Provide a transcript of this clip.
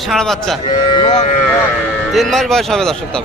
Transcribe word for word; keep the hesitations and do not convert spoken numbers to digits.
ষাঁড় বাচ্চা, তিন মাস বয়স হবে দর্শক তবে।